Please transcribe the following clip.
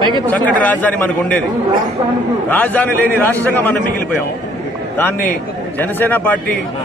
చక్కటి రాజధాని మనకు ఉండేది. రాజధాని లేని రాష్ట్రంగా మనం మిగిలిపోయాం. దాన్ని జనసేన పార్టీ.